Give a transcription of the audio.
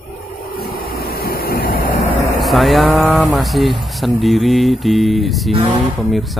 Saya masih sendiri di sini pemirsa.